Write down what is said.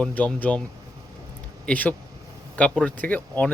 জমজম এসব কাপড়ের থেকে অনেক।